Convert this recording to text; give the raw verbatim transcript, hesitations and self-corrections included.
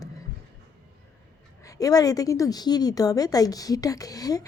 এবার এতে কিন্তু ঘি দিতে হবে, তাই ঘিটাকে।